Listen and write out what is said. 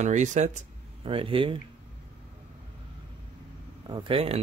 Reset right here. Okay, and